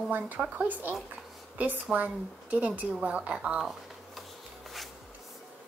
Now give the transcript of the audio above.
One turquoise ink. This one didn't do well at all.